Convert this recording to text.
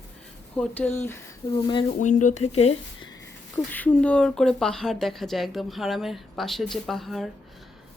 Hotel রুমের window থেকে খুব সুন্দর করে পাহাড় দেখা যায়, একদম হারামের পাশের যে পাহাড়।